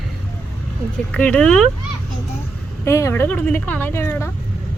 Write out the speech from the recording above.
കിടു. എവിടെ കിടു? നിന്നെ കാണാനില്ലടാ.